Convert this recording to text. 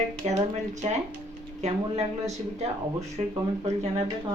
Caramel চা কেমন লাগলো রেসিপিটা অবশ্যই কমেন্ট করে জানাবেন।